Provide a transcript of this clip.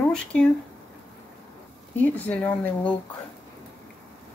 Петрушки и зеленый лук.